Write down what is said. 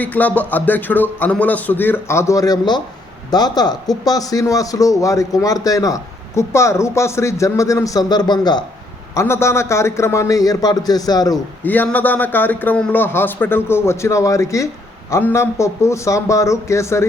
Club అధ్యక్షుడు అనుముల సుధీర్ ఆధ్వర్యంలో దాత కుప్ప శ్రీనివాసులు వారి కుమార్తె అయిన కుప్ప రూపాశ్రీ జన్మదినం సందర్భంగా అన్నదాన కార్యక్రమాన్ని ఏర్పాటు చేశారు. ఈ అన్నదాన కార్యక్రమంలో హాస్పిటల్కు వచ్చిన వారికి అన్నం, పప్పు, సాంబారు, కేసరి.